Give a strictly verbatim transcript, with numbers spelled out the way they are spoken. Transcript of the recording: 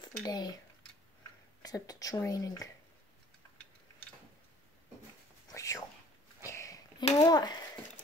Day. Except it's raining. You know what?